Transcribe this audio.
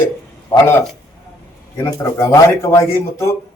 ಬಹಳ ಏನಂತಾರೆ ವ್ಯವಹಾರಿಕವಾಗಿ ಮತ್ತು.